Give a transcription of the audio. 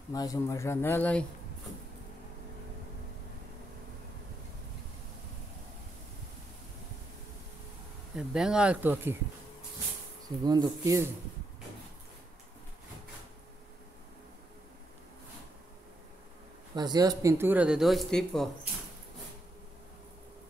Mais uma janela aí. É bem alto aqui. Segundo piso. Fazer as pinturas de dois tipos.